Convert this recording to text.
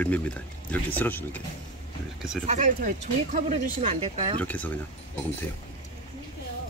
별미입니다. 이렇게 쓸어주는 게 이렇게 해서 이렇게 사장님, 저희 종이컵으로 주시면 안 될까요? 이렇게 해서 그냥 먹으면 돼요.